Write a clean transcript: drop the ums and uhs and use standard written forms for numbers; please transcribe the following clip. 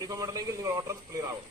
Uniform ഇടണമെങ്കിൽ നിങ്ങൾ ഓട്ടം clear ആവും.